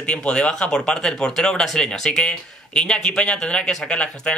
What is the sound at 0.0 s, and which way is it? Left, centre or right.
Speech, centre.